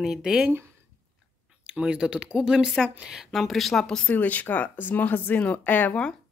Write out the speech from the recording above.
День. Ми тут кублимося. Нам прийшла посилочка з магазину Ева.